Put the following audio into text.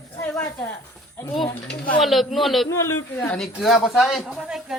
ใช่ว่าจะ อู้นัวลึกนัวลึก นัวลึก อันนี้เกลือบ่ใส่ เอามาใส่เกลือ